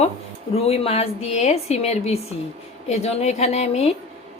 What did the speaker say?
রুই মাছ দিয়ে সিমের বিচি। এজন্য এখানে আমি